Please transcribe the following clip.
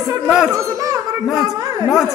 नाच, नाच, नाच।